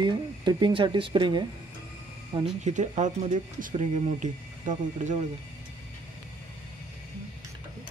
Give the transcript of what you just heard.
ही ट्रिपिंगसाठी spring आहे आणि इथे आतमध्ये एक स्प्रिंग आहे मोठी. दाखव इकडे जवळ घ्या.